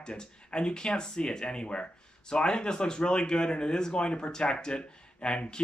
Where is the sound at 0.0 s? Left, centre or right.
Left.